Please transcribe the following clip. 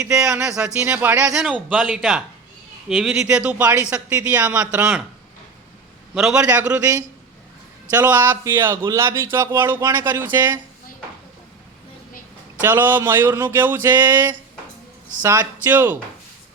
રીતે અને સચિને પાડ્યા છે ને ઊભા લીટા, એવી રીતે તું પાડી શકતી હતી આમાં ત્રણ. બરોબર જાગૃતિ? ચલો, આ ગુલાબી ચોકવાળું કોણે કર્યું છે? ચલો, મયુરનું કેવું છે? સાચું.